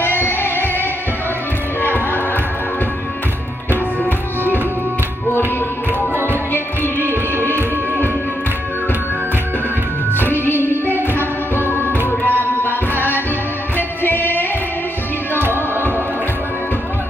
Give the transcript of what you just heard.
가슴 우리 고갯길 주인데 갖고 물 한 바가지 채우시던.